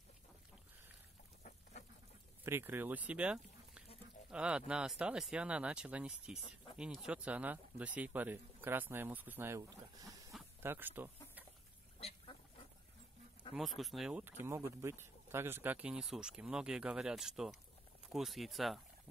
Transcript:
Прикрыл у себя, а одна осталась, и она начала нестись. И несется она до сей поры, красная мускусная утка. Так что мускусные утки могут быть так же, как и несушки. Многие говорят, что вкус яйца